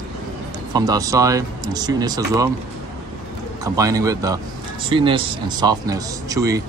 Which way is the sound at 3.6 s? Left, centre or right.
Centre.